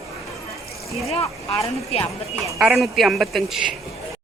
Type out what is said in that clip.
இது 655. 655.